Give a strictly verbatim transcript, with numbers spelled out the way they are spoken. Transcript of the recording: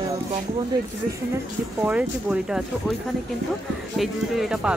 বঙ্গবন্ধু এক্সিবিশনের যে পরের যে গলিটা আছে ওইখানে কিন্তু এই জুয়েলারি এটা পাবেন।